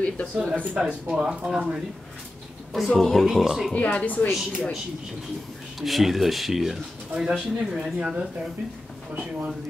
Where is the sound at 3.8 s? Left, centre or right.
Left.